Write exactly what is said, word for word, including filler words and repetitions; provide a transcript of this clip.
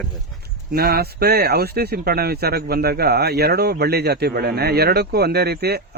ನಾ ಸ್ಪ್ರೇ ಔಷಧಿ ಸಿಂಪಡಣೆ ವಿಚಾರಕ್ಕೆ ಬಂದಾಗ ಎರಡು ಬಳ್ಳಿ ಜಾತಿ ಬೆಳೆನೆ, ಎರಡಕ್ಕೂ ಒಂದೇ ರೀತಿ.